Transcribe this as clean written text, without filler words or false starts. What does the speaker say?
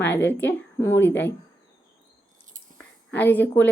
মায়েদেরকে মুড়ি দেয়। আর এই যে কোলে।